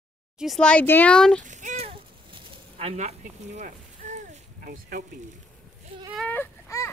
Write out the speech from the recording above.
Did you slide down? I'm not picking you up. I was helping you.